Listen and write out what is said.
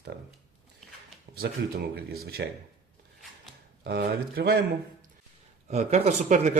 Ставимо. В закритому вигляді, звичайно. Відкриваємо. Карта суперника.